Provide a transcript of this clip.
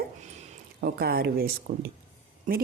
ఒక 6 వేసుకోండి. మీరు.